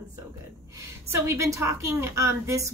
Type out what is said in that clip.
So good. So we've been talking this